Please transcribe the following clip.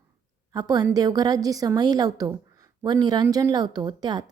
आपण देवघरात जी समई लावतो व निरांजन लावतो त्यात.